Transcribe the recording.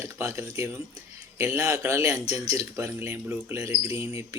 இருக்குது பார்க்குறதுக்கே. எல்லா கலர்லேயும் அஞ்சு அஞ்சு இருக்குது பாருங்களேன். Blue colour, green,